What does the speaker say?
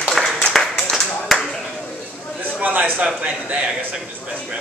This is one I started playing today. I guess I can just best grab.